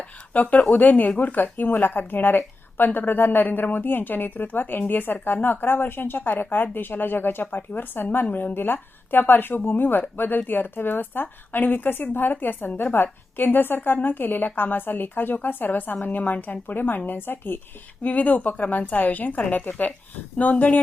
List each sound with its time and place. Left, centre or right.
0.3 s a woman's voice: left
18.0 s speech: left